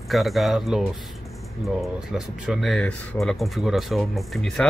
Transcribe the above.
Cargar las opciones o la configuración optimizada.